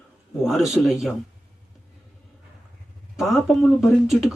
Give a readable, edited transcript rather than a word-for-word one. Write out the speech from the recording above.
వారసులయ్యాం. పాపములు భరించుటకు.